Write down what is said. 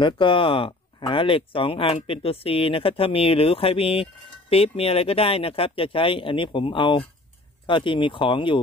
แล้วก็หาเหล็ก2อันเป็นตัว C นะครับถ้ามีหรือใครมีปี๊บมีอะไรก็ได้นะครับจะใช้อันนี้ผมเอา เท่าที่มีของอยู่